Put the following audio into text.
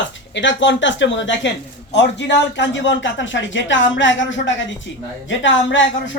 এটা কন্ট্রাস্টের মধ্যে দেখেন, অরিজিনাল কাঞ্জিভরম কাতান শাড়ি, যেটা আমরা 1100 টাকা দিচ্ছি, যেটা আমরা 1100।